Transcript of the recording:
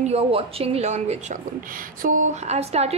You're watching Learn with Shagun. So I've started